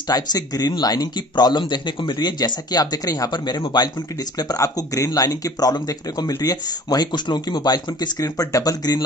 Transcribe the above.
Type से green lining की problem देखने को मिल रही है। जैसा कि आप देख रहे हैं यहाँ पर मेरे मोबाइल फोन की डिस्प्ले पर आपको ग्रीन लाइनिंग की प्रॉब्लम देखने को मिल रही है। वहीं कुछ लोगों की मोबाइल फोन की स्क्रीन पर डबल ग्रीन।